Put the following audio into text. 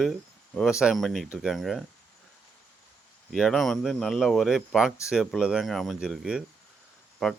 விவசாயம் பண்ணிக்கிட்டு இருக்காங்க. இடம் வந்து நல்லா ஒரே பாக்ஸ் ஷேப்பில் தாங்க அமைஞ்சிருக்கு.